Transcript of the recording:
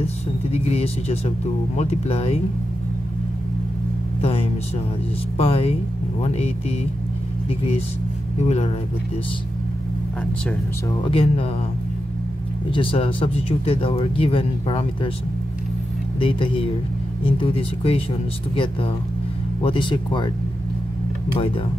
20 degrees, you just have to multiply times this is pi, 180 degrees, we will arrive at this answer. So again, we just substituted our given parameters data here into these equations to get what is required by the